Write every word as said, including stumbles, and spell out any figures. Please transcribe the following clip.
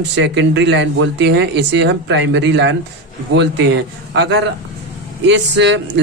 Secondary line बोलते हैं, इसे हम प्राइमरी लाइन बोलते हैं। अगर इस।